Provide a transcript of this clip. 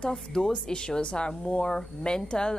Of those issues are more mental.